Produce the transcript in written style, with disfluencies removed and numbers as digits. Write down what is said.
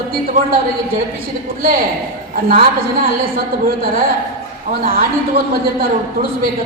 ಕತ್ತಿ ತಗೊಂಡು ಅವರಿಗೆ ಜಳಪಿಸಿದ ಕೂಡಲೇ ಆ ನಾಲ್ಕು ಜನ ಅಲ್ಲೇ ಸತ್ತು ಬೀಳ್ತಾರೆ. ಅವನ ಆಣಿ ತಗೊಂಡು ಬಂದಿರ್ತಾರೆ ಅವ್ರು ತುಳಿಸ್ಬೇಕು.